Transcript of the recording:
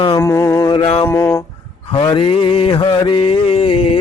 Ram Hare Hare.